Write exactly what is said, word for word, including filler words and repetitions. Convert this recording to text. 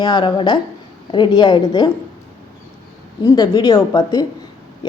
பணியார வடை ரெடி ஆகிடுது. இந்த வீடியோவை பார்த்து.